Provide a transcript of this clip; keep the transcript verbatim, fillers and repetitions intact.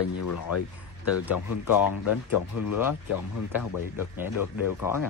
Nhiều loại, từ chồn hương con đến chồn hương lứa, chồn hương cá bị được nhảy được đều có nha.